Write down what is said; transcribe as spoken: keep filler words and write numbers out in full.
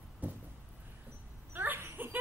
Three.